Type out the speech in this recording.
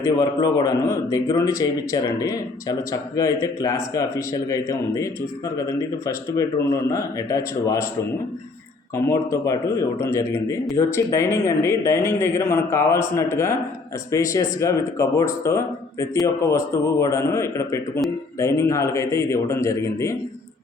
ప్రతి వర్క్లో కూడాను దగ్గరుండి చేయించారండి. చాలా చక్కగా అయితే క్లాస్గా అఫీషియల్గా అయితే ఉంది. చూస్తున్నారు కదండి, ఇది ఫస్ట్ బెడ్రూమ్లో ఉన్న అటాచ్డ్ వాష్రూమ్ కమోడ్తో పాటు ఇవ్వటం జరిగింది. ఇది వచ్చి డైనింగ్ అండి. డైనింగ్ దగ్గర మనకు కావాల్సినట్టుగా స్పేషియస్గా విత్ కబోర్డ్స్తో ప్రతి ఒక్క వస్తువు కూడాను ఇక్కడ పెట్టుకుని డైనింగ్ హాల్కి అయితే ఇది ఇవ్వడం జరిగింది.